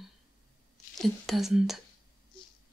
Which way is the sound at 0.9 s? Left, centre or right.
Centre.